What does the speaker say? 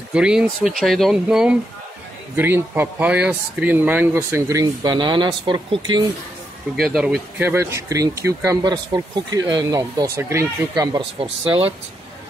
Greens, which I don't know. Green papayas, green mangoes and green bananas for cooking, together with cabbage, green cucumbers for cooking. No, those are green cucumbers for salad.